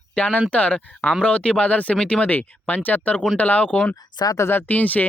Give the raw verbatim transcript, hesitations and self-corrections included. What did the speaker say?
त्यानंतर अमरावती बाजार समितीमध्ये पंच्याहत्तर क्विंटल आवक होऊन सात हजार तीनशे.